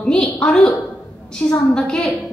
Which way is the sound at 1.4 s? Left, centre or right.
Centre.